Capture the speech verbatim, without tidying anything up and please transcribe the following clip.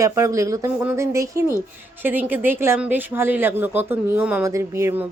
ব্যাপারগুলো, এগুলো তো আমি কোনোদিন দেখিনি। সেদিনকে দেখলাম, বেশ ভালোই লাগলো, কত নিয়ম আমাদের বিয়ের মধ্যে।